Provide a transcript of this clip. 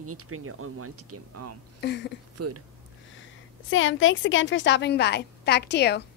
You need to bring your own one to get food. Sam, thanks again for stopping by. Back to you.